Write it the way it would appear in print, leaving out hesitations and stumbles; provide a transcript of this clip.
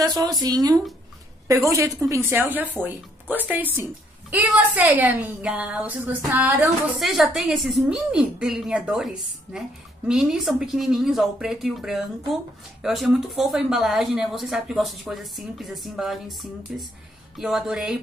Solzinho. Pegou o jeito com o pincel, já foi. Gostei sim. E você, minha amiga? Vocês gostaram? Você já tem esses mini delineadores, né? Mini são pequenininhos, ó, o preto e o branco. Eu achei muito fofa a embalagem, né? Você sabe que eu gosto de coisas simples, assim, embalagem simples. E eu adorei.